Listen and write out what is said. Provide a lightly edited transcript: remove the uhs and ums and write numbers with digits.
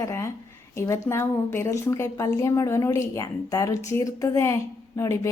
ಇವತ್ತು ನಾವು ಬೇರಲ್ಸನಕಾಯಿ ಪಲ್ಯ ಮಾಡುವ ನೋಡಿ, ಎಂಥ ರುಚಿ ಇರ್ತದೆ ನೋಡಿ.